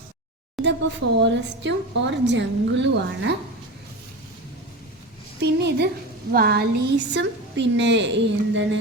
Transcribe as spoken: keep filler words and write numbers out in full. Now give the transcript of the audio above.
ഇതപ്പോൾ ഫോറസ്റ്റും ഓർ ജംഗിളുമാണ്. പിന്നെ ഇത് വാലീസും പിന്നെ എന്താണ്.